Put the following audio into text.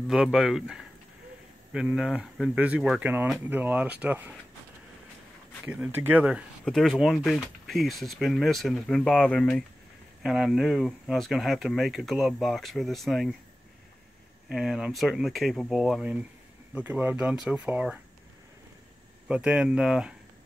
The boat. Been busy working on it, doing a lot of stuff, getting it together. But there's one big piece that's been missing, that's been bothering me, and I knew I was going to have to make a glove box for this thing, and I'm certainly capable. I mean, look at what I've done so far. But then